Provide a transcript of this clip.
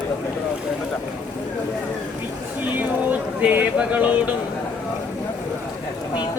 പിച്ചിയോ ദേവകളോടും.